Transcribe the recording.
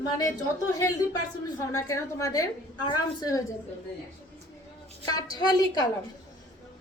মানে যত healthy person হও না কেন, তোমাদের আরামসে হয়ে যাবে। কাঠালি কালার।